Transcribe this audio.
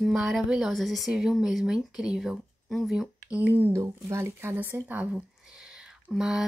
Maravilhosas. Esse vinho mesmo é incrível. Um vinho lindo, vale cada centavo. Mas